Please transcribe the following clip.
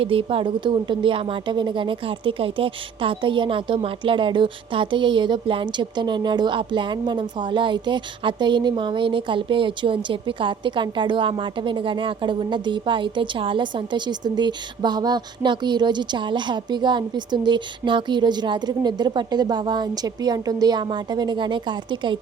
దీప అడుగుతూ ఉంటుంది. ఆ మాట వినగానే కార్తీక్ అయితే తాతయ్య నాతో మాట్లాడాడు, తాతయ్య ఏదో ప్లాన్ చెప్తానన్నాడు, ఆ ప్లాన్ మనం ఫాలో అయితే అత్తయ్యని మామయ్యని కలిపేయచ్చు అని చెప్పి కార్తీక్ అంటాడు. ఆ మాట వినగానే అక్కడ ఉన్న దీప అయితే చాలా సంతోషిస్తుంది. బావా నాకు ఈరోజు చాలా హ్యాపీగా అనిపిస్తుంది, నాకు ఈరోజు రాత్రికి నిద్ర పట్టదు బావా అని చెప్పి అంటుంది. ఆ మాట వినగానే కార్తీక్ అయితే.